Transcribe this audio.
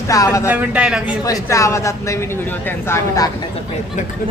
आवाजात नवीन डायलॉग. स्पष्ट आवाजात नवीन व्हिडिओ त्यांचा आम्ही टाकण्याचा प्रयत्न करू.